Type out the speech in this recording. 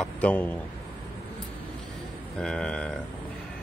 Tão.